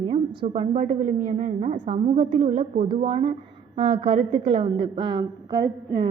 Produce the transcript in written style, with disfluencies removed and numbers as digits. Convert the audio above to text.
So பண்பாட்டு விழுமியம்னா என்னென்னா, சமூகத்தில் உள்ள பொதுவான கருத்துக்களை வந்து.